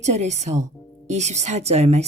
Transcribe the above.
1절에서 24절.